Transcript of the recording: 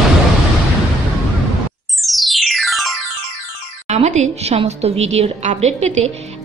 আমাদের সমস্ত ভিডিওর আপডেট পেতে।